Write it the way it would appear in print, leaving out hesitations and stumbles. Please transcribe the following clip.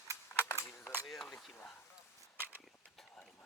Гільза вилетіла. Йоп твою.